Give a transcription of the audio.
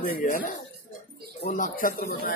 देंगे, है ना, वो नक्षत्र बताए।